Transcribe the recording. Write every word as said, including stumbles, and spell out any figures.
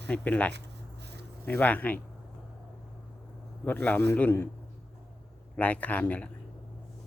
ไม่เป็นไร ไม่ว่าให้ รถเรามันรุ่น ลายคามอยู่แล้ว